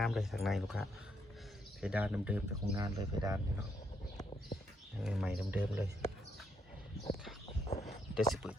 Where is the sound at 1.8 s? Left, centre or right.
Centre.